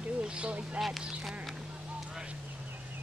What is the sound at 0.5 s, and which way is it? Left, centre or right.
Speech, right.